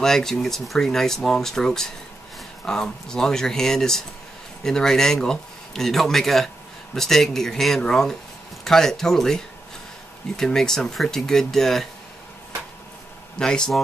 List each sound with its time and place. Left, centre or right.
0.0 s speech: centre
13.4 s speech: centre